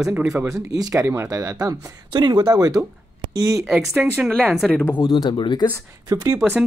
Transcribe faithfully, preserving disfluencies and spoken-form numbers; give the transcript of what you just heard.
Percent twenty five percent each carry ಮಾಡ್ತಾ ಇದೆ ಆಯ್ತಾ. ಸೊ ನಿನ್ಗೆ ಗೊತ್ತಾಗೋಯ್ತು ಈ ಎಕ್ಸ್ಟೆನ್ಷನಲ್ಲೇ ಆನ್ಸರ್ ಇರಬಹುದು ಅಂತ ಅಂದ್ಬಿಟ್ಟು, because fifty percent.